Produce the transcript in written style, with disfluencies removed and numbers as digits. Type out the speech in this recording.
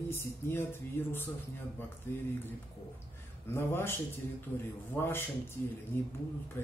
Зависеть ни от вирусов, ни от бактерий, грибков. На вашей территории, в вашем теле не будут